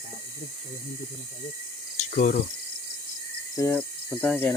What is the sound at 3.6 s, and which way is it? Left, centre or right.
Speech, centre.